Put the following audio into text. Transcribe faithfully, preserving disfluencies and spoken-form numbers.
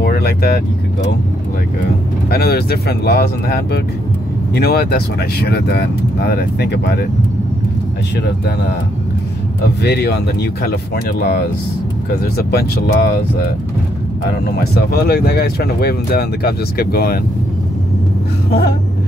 Border like that, you could go. Like, uh, I know there's different laws in the handbook. You know what? That's what I should have done. Now that I think about it, I should have done a, a video on the new California laws, because there's a bunch of laws that I don't know myself. Oh, look, that guy's trying to wave him down. The cop just kept going.